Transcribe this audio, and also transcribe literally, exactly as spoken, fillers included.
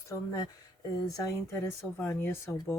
Wszechstronne zainteresowanie sobą.